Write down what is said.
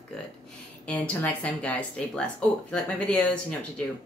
Good. Until next time, guys, stay blessed. Oh, if you like my videos, you know what to do.